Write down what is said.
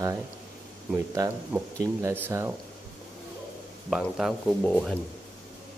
Thái 18 1906. Bản táo của bộ hình.